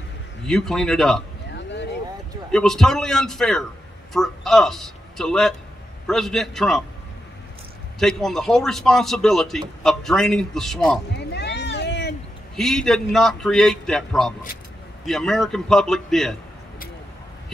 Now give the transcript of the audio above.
You clean it up. It was totally unfair for us to let President Trump take on the whole responsibility of draining the swamp. Amen. He did not create that problem. The American public did.